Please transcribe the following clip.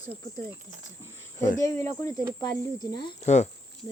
असं पुतळा आहे त्यांचा. त्या देवीला कोणीतरी पाडली होती ना. हां.